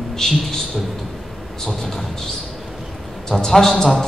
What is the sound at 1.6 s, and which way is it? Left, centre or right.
Speech, centre.